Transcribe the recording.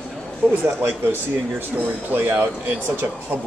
What was that like, though, seeing your story play out in such a public